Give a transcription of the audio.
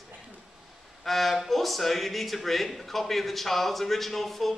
Also, you need to bring a copy of the child's original full